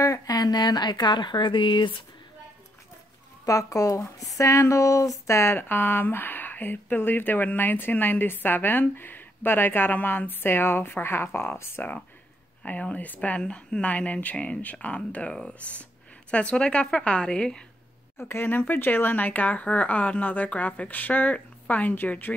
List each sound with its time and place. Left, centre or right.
0.3 s speech: left
3.4 s speech: left
12.6 s speech: left
18.1 s speech: left